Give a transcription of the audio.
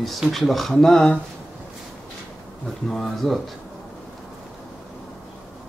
סוג של הכנה לתנועה הזאת.